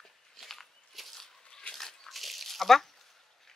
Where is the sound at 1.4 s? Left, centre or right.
Left.